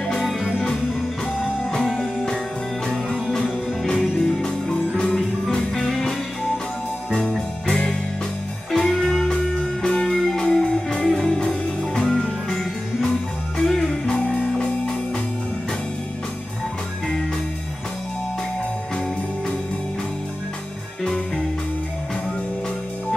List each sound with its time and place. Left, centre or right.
0.0 s music: centre
1.9 s music: centre
7.1 s music: centre
8.7 s music: centre
13.7 s music: centre
14.2 s music: centre
21.0 s music: centre